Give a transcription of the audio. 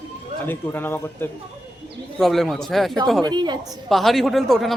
খালি একটু ওঠানামা করতে প্রবলেম হচ্ছে। হ্যাঁ, সে তো হবে, পাহাড়ি হোটেল তো ওঠানামা।